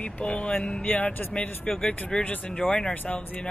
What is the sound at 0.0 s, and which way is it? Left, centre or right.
Speech, left.